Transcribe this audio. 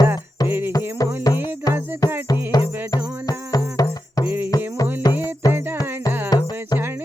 मेरी मूली घास काटी बेजोला, मेरी मूली ते डांडा बचाण।